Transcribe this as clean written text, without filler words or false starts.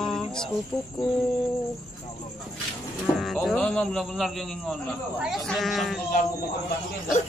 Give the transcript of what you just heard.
Sepupuku. Nah, tuh. Oh, memang benar-benar dia ngingon lah. Nah.